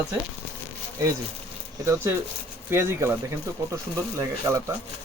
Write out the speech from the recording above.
আছে। এই যে এটা হচ্ছে পেঁয়াজি কালার, দেখেন তো কত সুন্দর লেহেঙ্গা কালারটা।